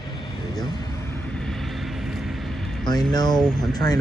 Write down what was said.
There you go. I know I'm trying